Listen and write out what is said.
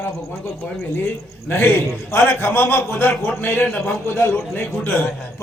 ભગવાન કોઈ કોઈ મેલી નહીં. અને ખમામાં કોદાર ખોટ નહીં રે, નભામ કોદાર લોટ નહીં ખૂટે.